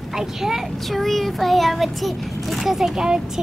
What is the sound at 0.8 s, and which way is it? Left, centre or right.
A child's voice, centre.